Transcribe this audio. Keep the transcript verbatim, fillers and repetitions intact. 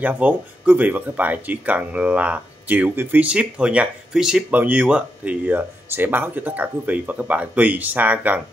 Giá vốn, quý vị và các bạn chỉ cần là chịu cái phí ship thôi nha. Phí ship bao nhiêu á thì sẽ báo cho tất cả quý vị và các bạn tùy xa gần.